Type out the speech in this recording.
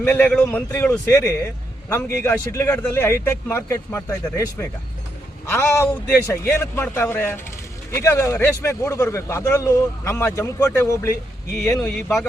MLAಗಳು, ಮಂತ್ರಿಗಳು ಸೇರಿ ನಮಗೀಗ ಶಿಡ್ಲಘಟ್ಟದಲ್ಲಿ high tech market ಮಾಡ್ತಾ ಇದ್ದಾರೆ ರೇಷ್ಮೆಗ. ಆ ಉದ್ದೇಶ ಏನಕ್ಕೆ ಮಾಡ್ತಾವ್ರೆ? ಈಗ ರೇಷ್ಮೆ ಗೂಡು ಬರಬೇಕು. ಅದರಲ್ಲೂ ನಮ್ಮ ಜಮಕೋಟೆ ಹೋಬಳಿ ಈ ಏನು ಈ ಭಾಗ.